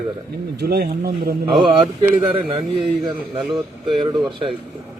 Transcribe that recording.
ನಿಮ್ಮ ಜುಲೈ 11ರಂದು. ಅದು ಕೇಳಿದ್ದಾರೆ. ನನಗೆ ಈಗ 42 ವರ್ಷ ಆಯಿತು.